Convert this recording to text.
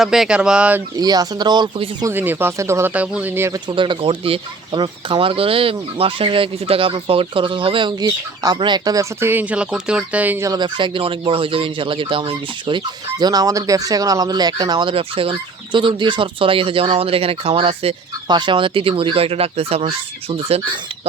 বেকার বা ইয়ে আছেন তারা অল্প কিছু পুঁজি নিয়ে 5 থেকে 10 হাজার টাকা পুঁজি নিয়ে একটা ছোটো একটা ঘর দিয়ে আপনার খামার করে মাস শেষে কিছু টাকা আপনার পকেট খরচ হবে, এবং কি আপনার একটা ব্যবসা থেকে ইনশাল্লাহ করতে করতে ইনশাল্লাহ ব্যবসা একদিন অনেক বড় হয়ে যাবে ইনশাল্লাহ, যেটা আমি বিশ্বাস করি। যেমন আমাদের ব্যবসা এখন আলহামদুলিল্লাহ একটা না, আমাদের ব্যবসা এখন চতুর্দিকে ছড়াই গেছে। যেমন আমাদের এখানে খামার আছে, পাশে আমাদের তিতিমুড়ি কয়েকটা ডাকতেছে, আপনারা শুনতেছেন। তো।